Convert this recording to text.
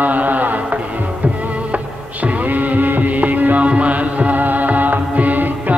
Sri Kamalambika.